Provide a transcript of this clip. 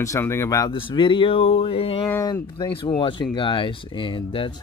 Something about this video, and thanks for watching, guys, and that's